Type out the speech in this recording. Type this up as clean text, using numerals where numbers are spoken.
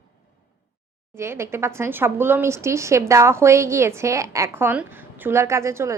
যে দেখতে পাচ্ছেন সবগুলো মিষ্টি শেপ দেওয়া হয়ে গিয়েছে। এখন চুলার কাজে চলে।